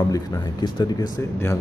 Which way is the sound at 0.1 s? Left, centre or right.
Centre.